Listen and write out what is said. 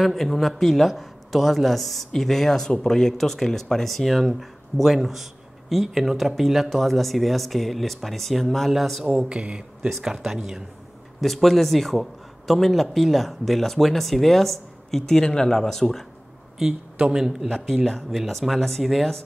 En una pila todas las ideas o proyectos que les parecían buenos y en otra pila todas las ideas que les parecían malas o que descartarían. Después les dijo: tomen la pila de las buenas ideas y tírenla a la basura, y tomen la pila de las malas ideas.